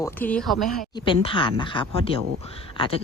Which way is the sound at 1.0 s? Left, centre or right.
Centre.